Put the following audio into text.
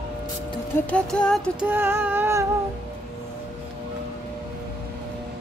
Da, da, da, da, da, da.